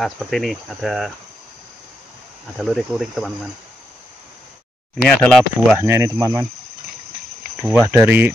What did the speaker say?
Nah, seperti ini ada lurik-lurik teman-teman. Ini adalah buahnya ini teman-teman. Buah dari